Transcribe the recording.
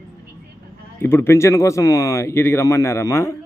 ఇప్పుడు పింఛన్ కోసం వీడికి రమ్మన్నారమ్మా?